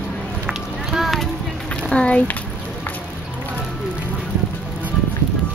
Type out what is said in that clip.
Hi.